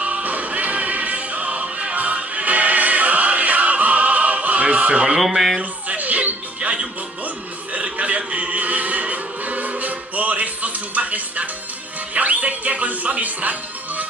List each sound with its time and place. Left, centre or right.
0.0 s music: right
5.1 s speech: centre
5.6 s a sound: right
6.6 s music: right
7.7 s a sound: right
8.4 s music: right
12.1 s speech: right